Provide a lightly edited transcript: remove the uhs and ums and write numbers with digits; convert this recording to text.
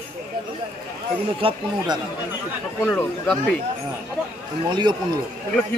এগুলো সব 15 টাকা। 15 গাপ্পি। হ্যাঁ, মলিও 15। এগুলো কি?